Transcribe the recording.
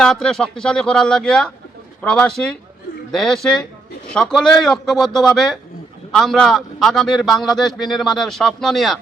হাতরে শক্তিশালী করার লাগিয়া প্রবাসী, দেশে সকলেই ঐক্যবদ্ধভাবে আমরা আগামীর বাংলাদেশ বিনির্মাণের স্বপ্ন নিয়ে।